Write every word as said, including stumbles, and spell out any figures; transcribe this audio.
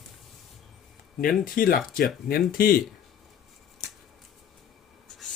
เน้นที่หลักเจ็ดเน้นที่